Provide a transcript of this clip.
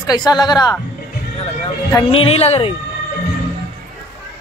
कैसा लग रहा? ठंडी नहीं लग रही?